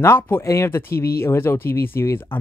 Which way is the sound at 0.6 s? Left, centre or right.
Left.